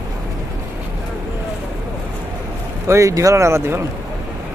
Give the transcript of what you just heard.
ওই দি ফেলন, আলা দি ফেলন।